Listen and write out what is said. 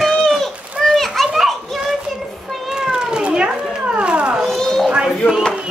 Mommy, I got yours in the film. Yeah. I see.